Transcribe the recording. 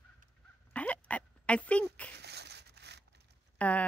I think.